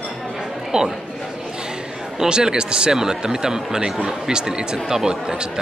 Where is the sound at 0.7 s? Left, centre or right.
Centre.